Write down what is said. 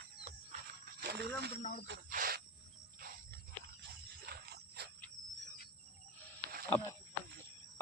2 kilometre.